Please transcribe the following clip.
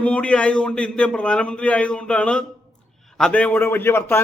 മോഡി ആയതുകൊണ്ട്, ഇന്ത്യൻ പ്രധാനമന്ത്രി ആയതുകൊണ്ടാണ് അദ്ദേഹം ഇവിടെ വലിയ വർത്താനം.